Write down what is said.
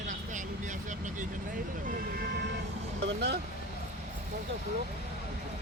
রাস্তায় আলু নিয়ে আসে আপনাকে এখানে যাবেন না।